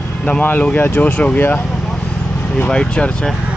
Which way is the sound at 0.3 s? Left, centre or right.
Left.